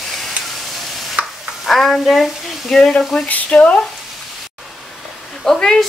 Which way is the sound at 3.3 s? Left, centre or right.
Left.